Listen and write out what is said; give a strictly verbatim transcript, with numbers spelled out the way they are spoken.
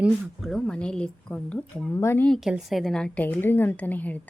ಹೆಣ್ಮಕ್ಳು ಮನೇಲಿ ಇದ್ಕೊಂಡು ತುಂಬಾ ಕೆಲಸ ಇದೆ. ನಾನು ಟೈಲರಿಂಗ್ ಅಂತಲೇ ಹೇಳ್ತಾ.